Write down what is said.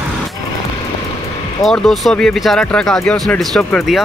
और दोस्तों अब ये बेचारा ट्रक आ गया और उसने डिस्टर्ब कर दिया।